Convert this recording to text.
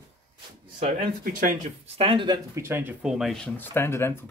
So enthalpy change of standard enthalpy change of formation, standard enthalpy.